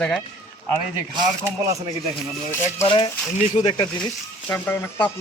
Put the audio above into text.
জায়গায়। আর এই যে ঘাড় কম্বল আছে নাকি দেখেন আপনার, একবারে নিখুঁত একটা জিনিস, চামটা অনেক পাতলা।